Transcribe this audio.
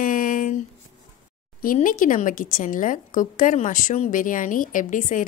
இன்றைக்கி நம்ம கிச்சனில் குக்கர் மஷ்ரூம் பிரியாணி எப்படி செய்கிறது.